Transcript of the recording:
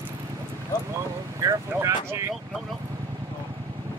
Oh, careful, Joshy. No, no, no.